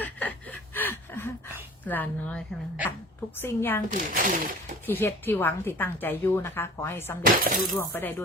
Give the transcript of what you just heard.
หลานน้อยค่ะทุกสิ่งอย่างที่เฮ็ดที่หวังที่ตั้งใจอยู่นะคะ ขอให้สำเร็จลุล่วงไปได้ด้วย